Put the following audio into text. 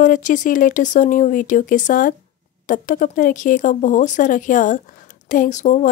और अच्छी सी लेटेस्ट और न्यू वीडियो के साथ। तब तक अपना रखिएगा बहुत सारा ख्याल। Thanks for watching.